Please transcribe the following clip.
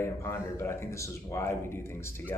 And ponder, but I think this is why we do things together.